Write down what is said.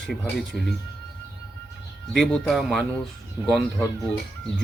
সেভাবে চলি। দেবতা, মানুষ, গন্ধর্ব।